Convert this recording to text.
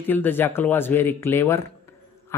The jackal was very clever.